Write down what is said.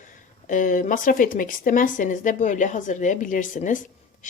Masraf etmek istemezseniz de böyle hazırlayabilirsiniz.